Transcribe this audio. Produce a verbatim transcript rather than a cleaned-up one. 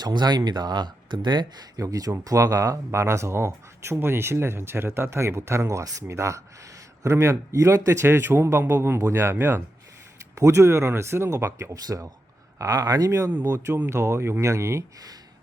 정상입니다. 근데 여기 좀 부하가 많아서 충분히 실내 전체를 따뜻하게 못하는 것 같습니다. 그러면 이럴 때 제일 좋은 방법은 뭐냐 하면 보조열원을 쓰는 것밖에 없어요. 아, 아니면 뭐 좀 더 용량이